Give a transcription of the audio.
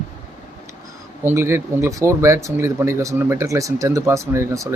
உங்களுக்கு 4 பேட்ச் உங்களுக்கு இது பண்ணியிருக்க சொல்லணும். Matriculation 10th pass பண்ணியிருக்கேன் சொல்லி.